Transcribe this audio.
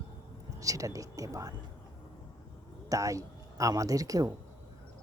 সেটা দেখতে পান। তাই আমাদেরকেও।